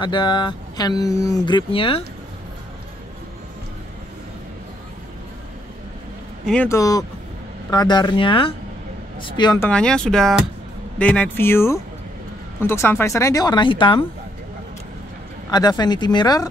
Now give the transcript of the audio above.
Ada hand gripnya. Ini untuk radarnya. Spion tengahnya sudah day night view. Untuk sun visornya dia warna hitam. Ada vanity mirror.